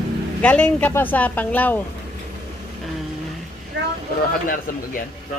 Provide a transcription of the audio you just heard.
Galing ka pa sa Panglao. Pero haglar sa mga.